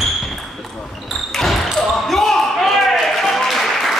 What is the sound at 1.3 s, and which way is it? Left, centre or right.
Basketball bounce, centre.